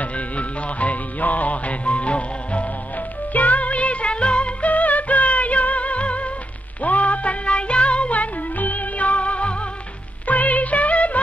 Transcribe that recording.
嘿呦嘿呦嘿呦，叫一声龙哥哥哟，我本来要问你哟，为什么？